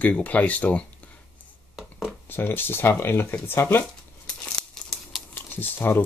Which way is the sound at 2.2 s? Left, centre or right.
Left.